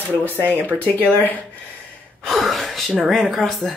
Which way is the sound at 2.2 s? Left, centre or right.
Centre.